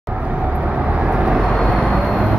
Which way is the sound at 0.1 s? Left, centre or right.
Right.